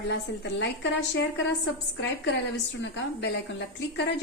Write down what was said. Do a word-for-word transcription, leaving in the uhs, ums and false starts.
आवडला असेल तर लाईक करा, शेअर करा, सबस्क्राईब करायला विसरू नका. बेल आयकॉनला क्लिक करा.